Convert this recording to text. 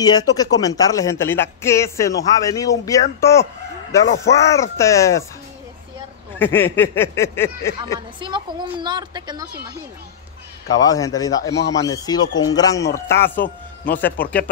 Y esto que comentarles, gente linda, que se nos ha venido un viento de los fuertes. Sí, es cierto. Amanecimos con un norte que no se imaginan. Cabal, gente linda, hemos amanecido con un gran nortazo. No sé por qué, pero